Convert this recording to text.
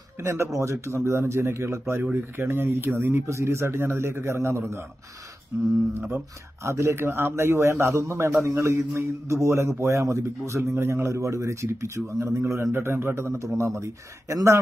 പിന്നെ എന്റെ പ്രോജക്റ്റ് സംവിധാനം ചെയ്യാനൊക്കെയുള്ള പരിപാടിയൊക്കെയാണ് ഞാൻ ഇരിക്കുന്നത്. ഇനിയിപ്പോൾ സീരിയസ് ആയിട്ട് ഞാൻ അതിലേക്കൊക്കെ ഇറങ്ങാൻ തുടങ്ങുകയാണ്. അപ്പം അതിലേക്ക് അയ്യോ വേണ്ട, അതൊന്നും വേണ്ട, നിങ്ങൾ ഇന്ന് ഇതുപോലെ അങ്ങ് പോയാൽ മതി. ബിഗ് ബോസിൽ നിങ്ങൾ ഞങ്ങൾ ഒരുപാട് പേരെ ചിരിപ്പിച്ചു, അങ്ങനെ നിങ്ങളൊരു എന്റർടൈനറായിട്ട് തന്നെ തുടർന്നാൽ മതി. എന്താണ്?